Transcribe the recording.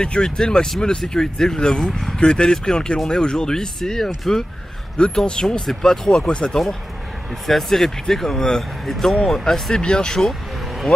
Sécurité, le maximum de sécurité, je vous avoue que l'état d'esprit dans lequel on est aujourd'hui, c'est un peu de tension, on sait pas trop à quoi s'attendre. Et c'est assez réputé comme étant assez bien chaud. On va